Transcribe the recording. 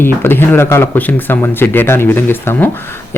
ఈ 15 రకాల క్వశ్చన్కి సంబంధించి డేటాని ఈ విధంగా ఇస్తాము.